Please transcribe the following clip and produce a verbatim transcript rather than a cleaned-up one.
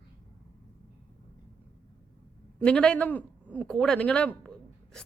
നിങ്ങളുടെ ഇന്നും കൂടെ നിങ്ങളെ.